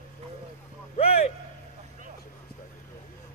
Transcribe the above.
Right.